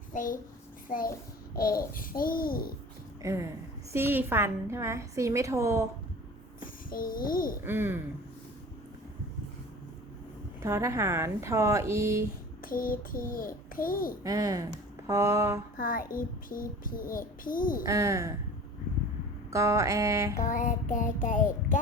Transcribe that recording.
C C A C เออซี่ฟันใช่ไหมซีไม่โทร C อืมทอทหารทออี T T T เออพอ พอ E P P A P เออกอแอ กอแอแกแกเอแก.